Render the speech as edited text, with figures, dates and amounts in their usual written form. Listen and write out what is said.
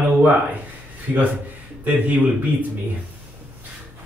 Know why? Because then he will beat me.